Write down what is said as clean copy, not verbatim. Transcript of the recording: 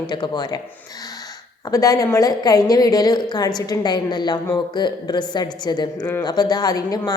മിനിറ്റൊക്കെ പോരാ. അപ്പോൾ ഇതാ നമ്മൾ കഴിഞ്ഞ വീഡിയോയിൽ കാണിച്ചിട്ടുണ്ടായിരുന്നല്ലോ മോക്ക് ഡ്രസ്സ് അടിച്ചത്. അപ്പോൾ ഇതാ അതിന്റെ.